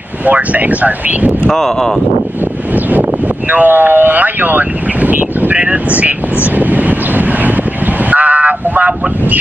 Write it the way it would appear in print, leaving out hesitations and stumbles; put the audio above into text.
Or sa XRP. Oo. No, ngayon, April 6, umabot.